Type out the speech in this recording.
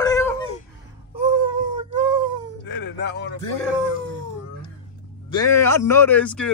Oh my God. They did not want to fucking help me, bro. Damn, I know they scared.